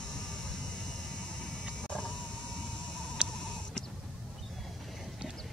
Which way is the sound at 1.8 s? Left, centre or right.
Centre.